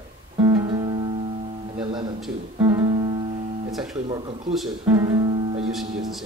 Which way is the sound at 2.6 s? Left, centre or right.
Centre.